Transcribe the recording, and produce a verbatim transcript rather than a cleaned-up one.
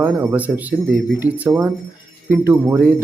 Abasaheb Shinde, B T Chavan, Pintu More.